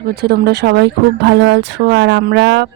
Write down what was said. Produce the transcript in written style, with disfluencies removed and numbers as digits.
করছি তোমরা সবাই খুব ভালো আছো। আর আমরা